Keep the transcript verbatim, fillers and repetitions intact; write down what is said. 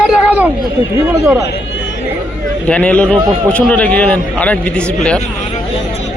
ড্যানিয়েলের ওপর প্রচণ্ড রেগে গেলেন আর এক বিদেশি প্লেয়ার।